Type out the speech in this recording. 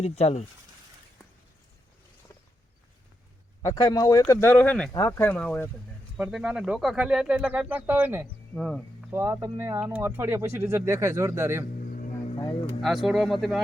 ચાલુ છે. આખામાં આવો એક જ ધારો છે ને? આખામાં આવો એક જ ધારો. પણ તમે આને ડોકા ખાલી એટલે એટલે કાપી નાખતા હોય ને, તો આ તમને આનું અઠવાડિયા પછી રિઝલ્ટ દેખાય જોરદાર એમ. હા, થાય એવું. આ છોડવામાં તમે.